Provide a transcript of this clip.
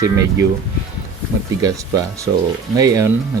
Medyo matigas pa. So ngayon,